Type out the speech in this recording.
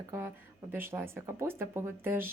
Така обійшлася капуста, теж.